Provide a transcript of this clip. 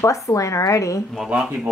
Bustling already. Well, a lot of people